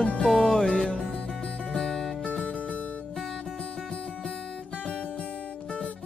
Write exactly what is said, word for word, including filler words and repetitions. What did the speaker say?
For you.